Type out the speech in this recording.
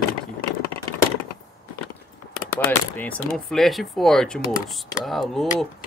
Aqui. Rapaz, pensa num flash forte, moço. Tá louco.